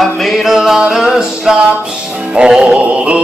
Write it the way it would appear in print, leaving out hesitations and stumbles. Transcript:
Made a lot of stops all